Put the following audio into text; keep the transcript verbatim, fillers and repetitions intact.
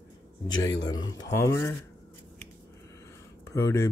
Jalen Palmer. Pro debut.